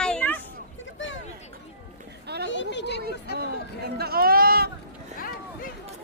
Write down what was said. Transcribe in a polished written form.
Ganda oh!